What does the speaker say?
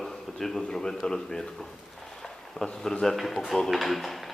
Потрібно зробити розмітку. У нас тут розетки по колу йдуть.